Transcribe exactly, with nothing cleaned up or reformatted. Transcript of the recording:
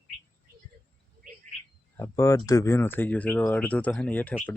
આ બધું ભીનું થઈ ગયું છે. તો અડધું તો હે ને હેઠે પડી.